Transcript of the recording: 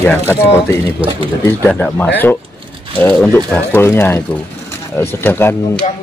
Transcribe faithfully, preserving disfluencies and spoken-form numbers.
Diangkat seperti ini, bosku. Jadi sudah tidak masuk e, untuk bakulnya itu. E, sedangkan.